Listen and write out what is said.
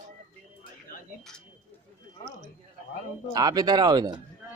आप इधर आओ, इधर।